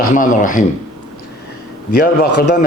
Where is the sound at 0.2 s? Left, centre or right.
Left.